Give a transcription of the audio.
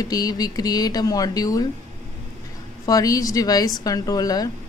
We create a module for each device controller.